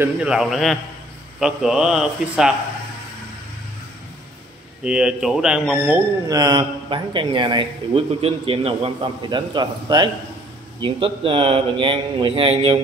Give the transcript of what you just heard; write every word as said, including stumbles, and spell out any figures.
Sinh trên lầu nữa ha, có cửa phía sau. Thì chủ đang mong muốn bán căn nhà này, thì quý cô chú anh chị nào quan tâm thì đến coi thực tế. Diện tích bề ngang mười hai nhân.